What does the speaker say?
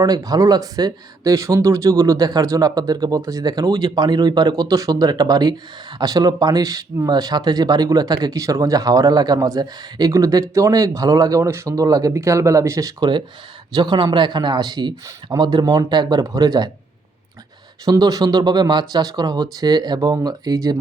অনেক ভালো লাগছে। তো এই সৌন্দর্যগুলো দেখার জন্য আপনাদেরকে বলতেছি, দেখেন ওই যে পানির ওই পারে কত সুন্দর একটা বাড়ি। আসলে পানির সাথে যে বাড়িগুলো থাকে কিশোরগঞ্জে হাওর এলাকার মাঝে, এগুলো দেখতে অনেক ভালো লাগে, অনেক সুন্দর লাগে। বিকালবেলা বিশেষ করে যখন আমরা এখানে আসি, আমাদের মনটা একবার ভরে যায়। সুন্দর সুন্দরভাবে মাছ চাষ করা হচ্ছে এবং এই যে।